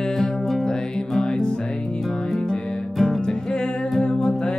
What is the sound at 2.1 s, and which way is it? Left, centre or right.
Music, centre.